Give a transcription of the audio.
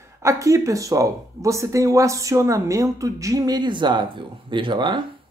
Aqui, pessoal, você tem o acionamento dimerizável. Veja lá.